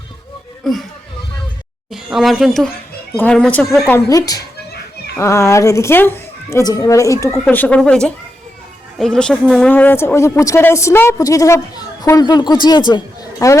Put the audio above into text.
আমার কিন্তু ঘর মোছা পুরো কমপ্লিট। আর এদিকে এই যে এবারে এইটুকু পরিষ্কার করবো। এই যে এইগুলো সব নোংরা হয়ে আছে। ওই যে পুচকাটা এসেছিলো, পুচকিটা সব ফুল টুল কুচিয়েছে। আমি।